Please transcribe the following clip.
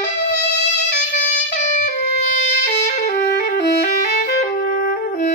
(no speech)